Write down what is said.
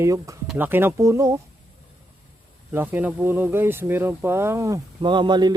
Niyog. Laki ng puno, oh. Laki ng puno, guys. Meron pang mga maliliit.